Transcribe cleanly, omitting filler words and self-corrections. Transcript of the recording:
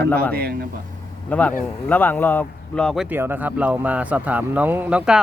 ระหว่าง แดงนะปะ ระหว่างรอก๋วยเตี๋ยวนะครับ เรามาสอบถามน้องน้องก้าว